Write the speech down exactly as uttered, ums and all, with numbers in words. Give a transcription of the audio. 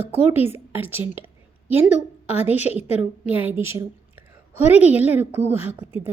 Court is adjourned ಎಂದು ಆದೇಶ ಇತ್ತರು ನ್ಯಾಯಾಧೀಶರು. ಹೊರಗೆ ಎಲ್ಲರೂ ಕೂಗು ಹಾಕುತ್ತಿದ್ದರು.